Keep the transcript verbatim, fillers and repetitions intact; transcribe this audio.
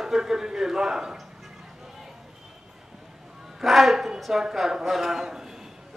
करी मेला. काय तुमचा कारभार आहे?